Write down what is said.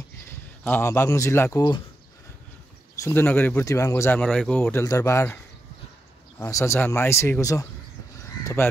बागलुङ जिल्लाको सुन्दरनगरी बुर्तिवाङ बजारमा रहेको होटल दरबार सञ्चालनमा आइसकेको छ।